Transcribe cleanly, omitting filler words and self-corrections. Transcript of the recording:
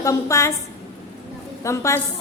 Compass, compass.